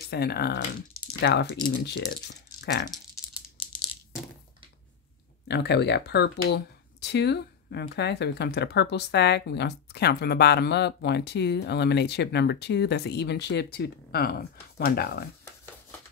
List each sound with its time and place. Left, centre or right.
0.1 s speech: left
5.5 s speech: left